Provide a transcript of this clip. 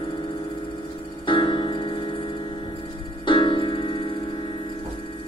(no speech)